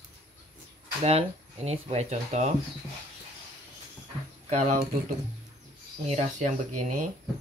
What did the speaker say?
Dan ini sebagai contoh, kalau tutup miras yang begini.